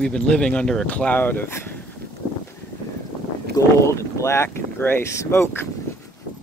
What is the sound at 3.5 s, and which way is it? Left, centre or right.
Speech, left.